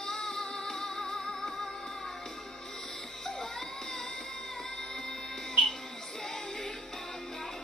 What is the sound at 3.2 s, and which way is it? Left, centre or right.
Music, centre.